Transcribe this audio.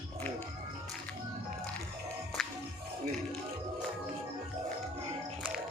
Ini.